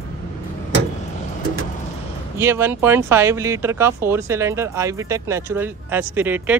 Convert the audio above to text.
ये 1.5 लीटर का 4 cylinder iVTEC natural aspirated.